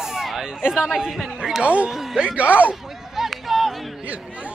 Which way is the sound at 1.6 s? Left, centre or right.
Right.